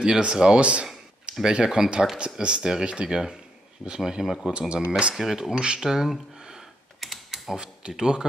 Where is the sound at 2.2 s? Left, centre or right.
Right.